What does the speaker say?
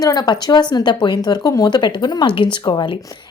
ఇందులో ఉన్న పచ్చివాసన అంతా పోయేంత వరకు మూత పెట్టుకుని మగ్గించుకోవాలి.